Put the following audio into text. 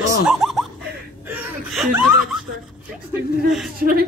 Extended abstract. Extended abstract.